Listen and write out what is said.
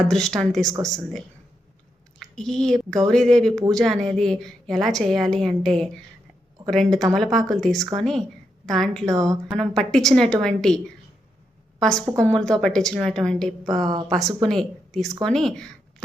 అదృష్టాన్ని తీసుకొస్తుంది. ఈ గౌరీదేవి పూజ అనేది ఎలా చేయాలి అంటే, ఒక 2 తమలపాకులు తీసుకొని దాంట్లో మనం పట్టించినటువంటి పసుపు కొమ్ములతో పట్టించినటువంటి పసుపుని తీసుకొని.